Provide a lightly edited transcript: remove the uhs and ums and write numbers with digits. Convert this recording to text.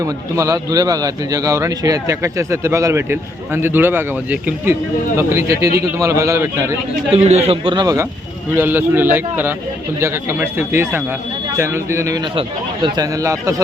मध्ये तुम्हाला धुळे भागातील ज्या गावरानी शेळ्या आहेत त्या कशा असतात ते बघायला भेटेल आणि ते धुळे भागामध्ये जे किमतीत बकरीच्या ते देखील तुम्हाला बघायला भेटणार आहे. तो व्हिडिओ संपूर्ण बघा. व्हिडिओला व्हिडिओ लाईक करा, तुमच्या काय कमेंट्स असतील तेही सांगा. चॅनल तिथे नवीन असाल तर चॅनलला आत्ता.